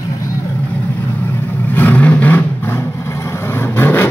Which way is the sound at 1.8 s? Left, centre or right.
Left.